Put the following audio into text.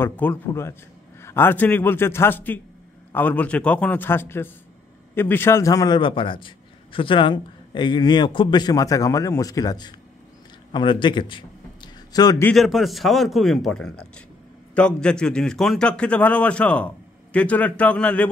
Cold ফুডও আছে। Arsenic বলছে thirsty, আবার বলছে কখনো থার্স্টলেস। এ বিশাল ঝামেলার ব্যাপার আছে। সুতরাং এই নিয়ে খুব বেশি মাথা ঘামালে মুশকিল আছে, আমরা দেখেছি। সো ডিজের পর সাওয়ার খুব ইম্পর্ট্যান্ট আছে। টক জাতীয় জিনিস, কোন টক খেতে ভালোবাসো? তেঁতুলের টক না লেবু?